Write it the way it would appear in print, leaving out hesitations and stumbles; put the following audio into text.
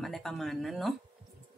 อะไรประมาณนั้นเนาะ